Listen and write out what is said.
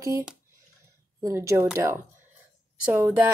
Then a Jo Adell. So that